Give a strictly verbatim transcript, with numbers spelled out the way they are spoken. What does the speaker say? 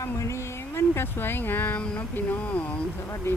มื้อนี้มันก็สวยงามเนาะพี่น้อง สวัสดี